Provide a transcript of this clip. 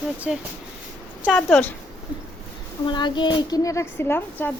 হচ্ছে চাদর, আমার আগে কিনে রাখছিলাম চাদর।